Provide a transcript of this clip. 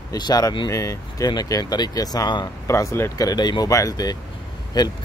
اشارن ۾ ڪنهن نه ڪنهن طريقي سان ٽرانسليٽ ڪري ڏئي موبائل تي هيلپ.